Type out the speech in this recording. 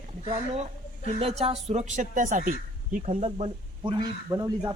मित्रांनो, किल्ल्याच्या सुरक्षिततेसाठी ही खंदक पूर्वी बनवली जात.